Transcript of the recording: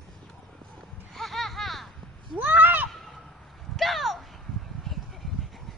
Ha ha ha. What? Go!